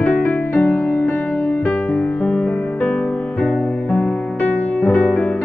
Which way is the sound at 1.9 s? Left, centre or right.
Left.